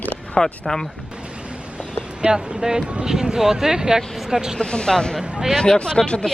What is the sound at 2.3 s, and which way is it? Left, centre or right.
Speech, right.